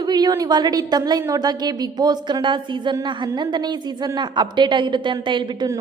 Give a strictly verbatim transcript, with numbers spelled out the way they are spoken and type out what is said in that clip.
Video ನೀವು already ತಮ್ಲೈನ್ ನೋಡಿದಾಗೆ big boss Kannada ಸೀಸನ್ನ ಹನ್ನೊಂದನೇ ಸೀಸನ್ನ update ಆಗಿರುತ್ತೆ ಅಂತ ಹೇಳ್ಬಿಟ್ಟು.